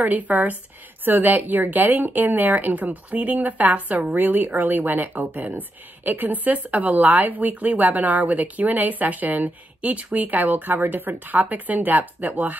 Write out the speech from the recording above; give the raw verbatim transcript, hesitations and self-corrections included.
thirty-first so that you're getting in there and completing the FAFSA really early when it opens. It consists of a live weekly webinar with a Q and A session. Each week I will cover different topics in depth that will